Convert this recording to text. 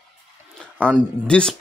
And this